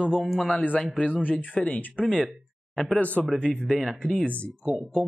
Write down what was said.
Então vamos analisar a empresa de um jeito diferente. Primeiro, a empresa sobrevive bem na crise? Como